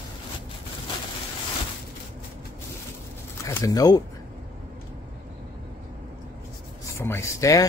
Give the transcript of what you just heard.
Has a note. It's for my stash.